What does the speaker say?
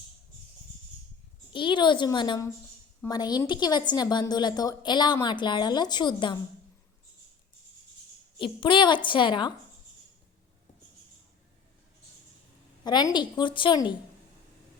ఈరోజు మనం మన ఇంటికి వచ్చిన బంధువులతో ఎలా మాట్లాడాలో చూద్దాం. ఇప్పుడే వచ్చారా? రండి, కూర్చోండి.